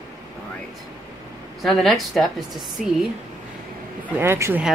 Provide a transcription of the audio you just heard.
Alright. So now the next step is to see if we actually have